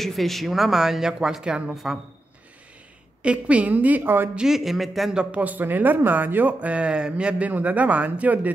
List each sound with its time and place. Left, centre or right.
0.0 s speech: centre
3.2 s speech: right
4.4 s speech: centre
5.1 s a man's voice: centre
5.4 s speech: right